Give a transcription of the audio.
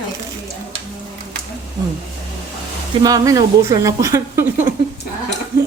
Si Mami, naubusan ako.